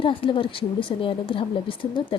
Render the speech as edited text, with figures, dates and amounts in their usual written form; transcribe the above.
రాశుల వారికి శివుడు శని అనుగ్రహం లభిస్తుందో.